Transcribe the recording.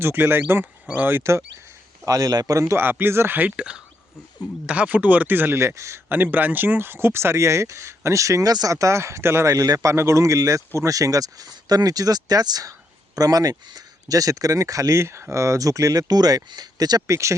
झुकलेला एकदम इथं आलेला आहे. परंतु आपली जर हाईट 10 फूट वरती झालेली आहे आणि ब्रांचिंग खूप सारी आहे आणि शेंगाच आता त्याला राहिलेल्या आहे, पानं गळून गेलेले आहेत पूर्ण शेंगाच, तर निश्चितच त्याचप्रमाणे ज्या शेतकऱ्यांनी खाली झुकलेले तूर आहे त्याच्यापेक्षाही.